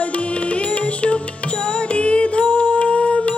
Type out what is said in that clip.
এসো চারিধাম।